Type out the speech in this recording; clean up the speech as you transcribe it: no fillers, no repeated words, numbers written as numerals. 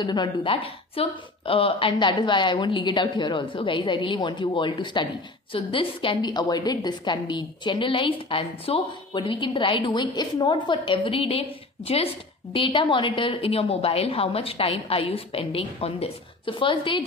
Do not do that. So and that is why I won't leak it out here also, guys. I really want you all to study. So this can be avoided, this can be generalized. And so what we can try doing, if not for every day, just data monitor in your mobile, how much time are you spending on this. So first day,